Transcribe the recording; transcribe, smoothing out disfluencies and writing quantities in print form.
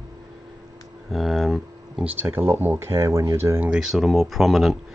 You need to take a lot more care when you're doing these sort of more prominent